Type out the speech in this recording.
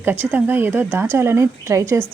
ఖచ్చితంగా ఏదో దాచాలని ట్రై చేస్తూ.